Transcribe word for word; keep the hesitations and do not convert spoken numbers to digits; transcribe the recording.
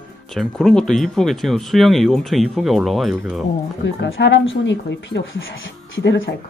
잼 그런 것도 이쁘게 지금 수영이 엄청 이쁘게 올라와 여기서. 어, 그러니까 사람 손이 거의 필요 없어 사실. 지대로 잘 커.